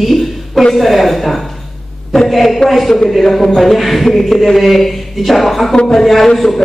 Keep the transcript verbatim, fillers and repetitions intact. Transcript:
Questa realtà, perché è questo che deve accompagnare, che deve, diciamo, accompagnare il suo